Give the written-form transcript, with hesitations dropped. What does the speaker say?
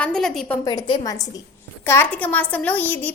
కందుల దీపం పెడితే మంచిది. కార్తీక మాసంలో ఈ దీపం.